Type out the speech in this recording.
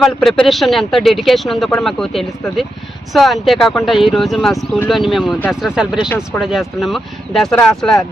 వాళ్ళ ప్రిపరేషన్ ఎంత డెడికేషన్ ఉందో కూడా మాకు తెలుస్తుంది. సో అంతేకాకుండా ఈరోజు మా స్కూల్లోని మేము దసరా సెలబ్రేషన్స్ కూడా చేస్తున్నాము. దసరా అసలు.